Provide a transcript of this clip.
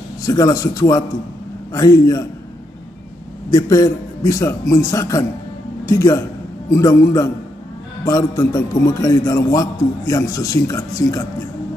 Segala sesuatu. Akhirnya DPR bisa mensahkan 3 undang-undang baru tentang pemekaran dalam waktu yang sesingkat-singkatnya.